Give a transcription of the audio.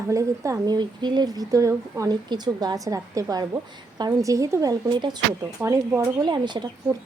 তাহলে কিন্তু আমি ওই গ্রিলের ভিতরেও অনেক কিছু গাছ রাখতে পারবো। কারণ যেহেতু ব্যালকনিটা ছোট, অনেক বড় হলে আমি সেটা করতে।